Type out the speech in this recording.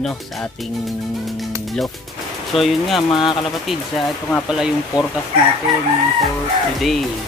Sa ating loft. So yun nga mga kalapatids, ito nga pala yung forecast natin for today.